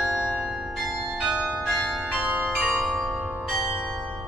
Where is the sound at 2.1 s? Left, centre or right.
Centre.